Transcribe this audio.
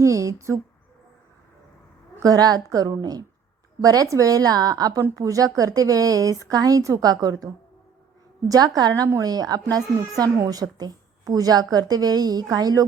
ही चूक घरात करू नये. बऱ्याच वेळेला आपण पूजा करते वेळेस काही चुका करतो, ज्या कारणामुळे आपणास नुकसान होऊ शकते. पूजा करतेवेळी काही लोक.